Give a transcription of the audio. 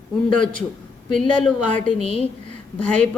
ఉండొచ్చు. పిల్లలు వాటిని.